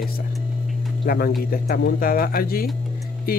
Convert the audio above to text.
La manguita está montada allí. Y